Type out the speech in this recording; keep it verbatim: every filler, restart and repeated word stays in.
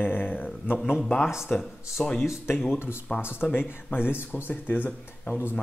É, não, não basta só isso, tem outros passos também, mas esse com certeza é um dos mais.